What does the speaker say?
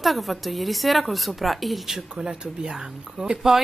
Che ho fatto ieri sera con sopra il cioccolato bianco. E poi